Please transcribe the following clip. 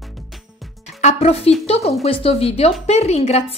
Approfitto con questo video per ringraziare